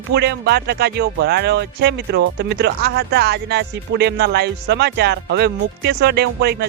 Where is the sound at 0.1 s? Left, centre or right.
Right.